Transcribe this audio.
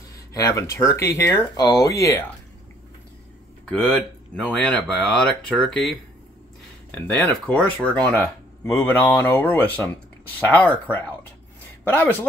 Having turkey here. Oh, yeah. Good, no antibiotic turkey. And then, of course, we're going to move it on over with some sauerkraut. But I was